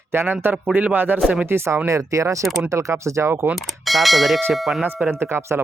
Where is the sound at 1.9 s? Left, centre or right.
Right.